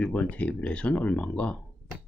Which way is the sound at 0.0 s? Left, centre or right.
Centre.